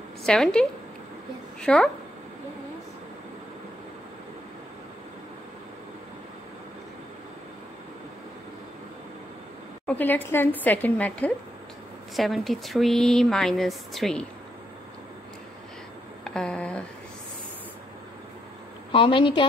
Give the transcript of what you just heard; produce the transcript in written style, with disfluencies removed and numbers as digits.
70? Yes. Sure? Yes. Okay, let's learn second method. 73 minus 3. How many